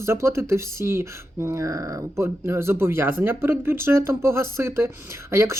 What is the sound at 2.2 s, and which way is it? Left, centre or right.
Speech, right.